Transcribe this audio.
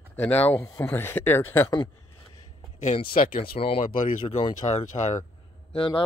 And now I'm going to air down in seconds when all my buddies are going tire to tire. And I